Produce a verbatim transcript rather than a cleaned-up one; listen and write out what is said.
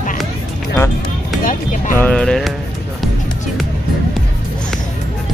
Hả? Đó cho bạn. Ờ, đấy.